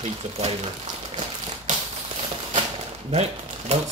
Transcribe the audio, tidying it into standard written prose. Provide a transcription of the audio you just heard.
Pizza flavor. Don't.